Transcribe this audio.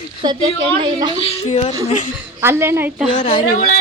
ಸದ್ಯಕ್ಕೆ ಎಣ್ಣೆ ಇಲ್ಲ. ಪ್ಯೂರ್. ಅಲ್ಲೇನಾಯ್ತಾ?